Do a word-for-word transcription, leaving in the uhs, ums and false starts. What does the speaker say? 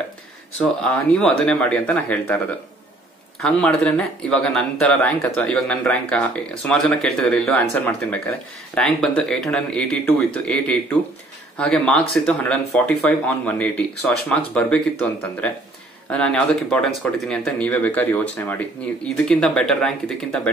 So ನೀವು ಅದನ್ನೇ ಮಾಡಿ ಅಂತ ನಾ ಹೇಳ್ತಾ ಇರೋದು. ಹಂಗ್ ಮಾಡಿದ್ರೇನೆ ಇವಾಗ ನನ್ನ ತರ ರ್ಯಾಂಕ್ ಅಥವಾ ಇವಾಗ ನನ್ನ ರ್ಯಾಂಕ್ ಸುಮಾರು ಜನ ಕೇಳ್ತಿದಾರೆ, ಇಲ್ಲೂ ಆನ್ಸರ್ ಮಾಡ್ತೀನಿ ಬೇಕಾದ್ರೆ. ರ್ಯಾಂಕ್ ಬಂದು eight hundred eighty two ಇತ್ತು, eight eight two. ಹಾಗೆ ಮಾರ್ಕ್ಸ್ ಇತ್ತು hundred and forty five on one eighty. So ಅಷ್ಟು ಮಾರ್ಕ್ಸ್ ಬರಬೇಕಿತ್ತು ಅಂತಂದ್ರೆ ನಾನು ಯಾವ್ದಕ್ಕೆ ಇಂಪಾರ್ಟೆನ್ಸ್ ಕೊಟ್ಟಿದ್ದೀನಿ ಅಂತ ನೀವೇ ಬೇಕಾದ್ರೆ ಯೋಚನೆ ಮಾಡಿ. ನೀವು ಇದಕ್ಕಿಂತ ಬೆಟರ್ ರ್ಯಾಂಕ್, ಇದಕ್ಕಿಂತ.